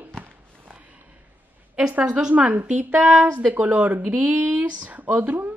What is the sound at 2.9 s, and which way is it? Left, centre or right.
Speech, centre.